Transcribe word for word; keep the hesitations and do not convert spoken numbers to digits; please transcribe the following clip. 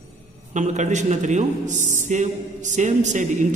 நம்மளுக்கு கண்டிஷன் என்ன தெரியும்? Same same side.